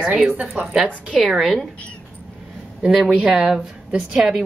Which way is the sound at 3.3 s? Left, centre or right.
Centre.